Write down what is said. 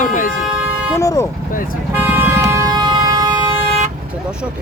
15। আচ্ছা দর্শক।